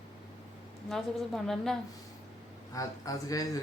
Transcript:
माझ्यासोबतच भांडणार ना. आज काय?